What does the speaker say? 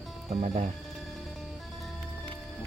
ธรรมดา.